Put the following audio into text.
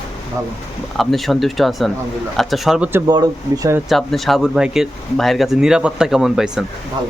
ভালো। আপনি সন্তুষ্ট আছেন? আলহামদুলিল্লাহ। আচ্ছা, সর্বোচ্চ বড় বিষয় হচ্ছে আপনি সাবুর ভাইয়ের কাছে নিরাপত্তা কেমন পাইছেন? ভালো।